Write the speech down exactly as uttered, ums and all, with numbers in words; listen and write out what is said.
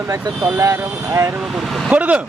Maximum തൊള്ളായിരം ആയിരം കൊടുക്കും. കൊടുക്കും.